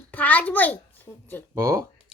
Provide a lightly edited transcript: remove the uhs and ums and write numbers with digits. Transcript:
바지보이. 뭐?